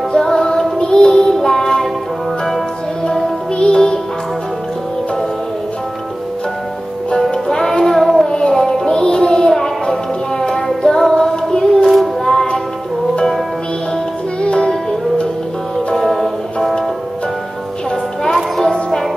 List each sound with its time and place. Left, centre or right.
0.1 s music: centre
1.1 s child singing: centre
3.5 s music: left
7.4 s music: centre
7.8 s child singing: centre
8.3 s child singing: centre
10.4 s music: centre
14.4 s music: left